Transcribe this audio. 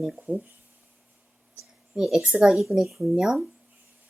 9. 이 x가 2분의 9면.